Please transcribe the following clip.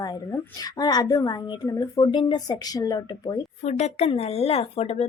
ആയിരുന്നു. അതും വാങ്ങിയിട്ട് നമ്മൾ ഫുഡിന്റെ സെക്ഷനിലോട്ട് പോയി. ഫുഡൊക്കെ നല്ല അഫോർഡബിൾ.